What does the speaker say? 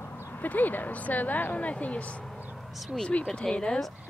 Potatoes. So that one I think is sweet potatoes.